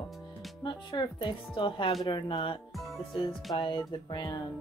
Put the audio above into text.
Not sure if they still have it or not. This is by the brand